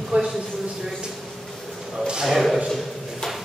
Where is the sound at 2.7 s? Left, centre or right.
Centre.